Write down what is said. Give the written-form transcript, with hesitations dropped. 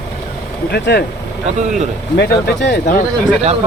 উঠেছে? কতদিন ধরে? মেয়েটা উঠেছে? দাঁড়াও।